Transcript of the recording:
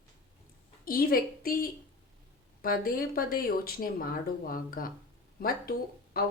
ಈ ವ್ಯಕ್ತಿ ಪದೇ ಪದೇ ಯೋಚನೆ ಮಾಡುವಾಗ ಮತ್ತು.